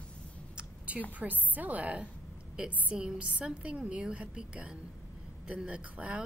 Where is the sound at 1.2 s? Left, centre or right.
Right.